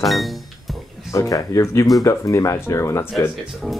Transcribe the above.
Time? Oh, yes. Okay, you've moved up from the imaginary one, that's good. It's over.